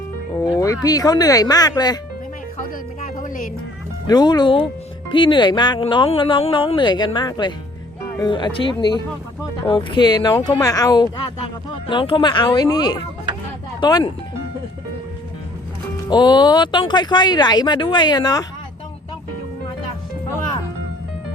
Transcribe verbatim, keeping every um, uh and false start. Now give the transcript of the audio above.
โอ้ยพี่เขาเหนื่อยมากเลย ไม่ไม่เขาเดินไม่ได้เพราะว่าเลน รู้รู้พี่เหนื่อยมากน้องน้องน้องเหนื่อยกันมากเลยเอออาชีพนี้ ขอโทษจ้ะ โอเคน้องเขามาเอา จ้าจ้าขอโทษจ้า น้องเขามาเอาไอ้นี่ ต้น โอ้ต้องค่อยๆไหลมาด้วยอะเนาะ ใช่ต้องต้องพยุงมาจ้ะเพราะว่า